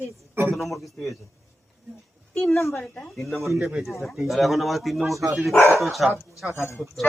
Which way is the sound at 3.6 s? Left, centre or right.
Centre.